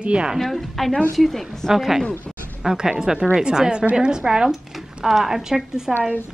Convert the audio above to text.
Yeah. I know two things. Okay. Okay, is that the right size for her? It's a bitless bridle. I've checked the size.